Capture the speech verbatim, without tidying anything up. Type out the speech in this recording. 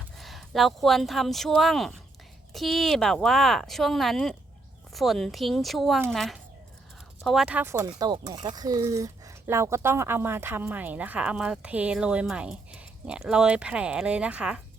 เราควรทำช่วง ที่แบบว่าช่วงนั้น ฝนทิ้งช่วงนะ เพราะว่าถ้าฝนตกเนี่ยก็คือเราก็ต้องเอามาทำใหม่นะคะ เอามาเทโรยใหม่ เนี่ยโรยแผลเลยนะคะ